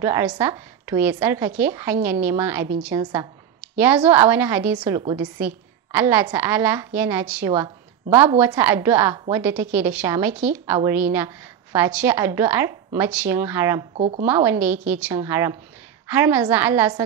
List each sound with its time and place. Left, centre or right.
0.0 s a woman's voice: centre
13.9 s speech: right
14.2 s a woman's voice: centre